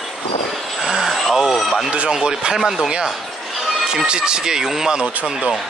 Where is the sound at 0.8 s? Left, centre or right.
Centre.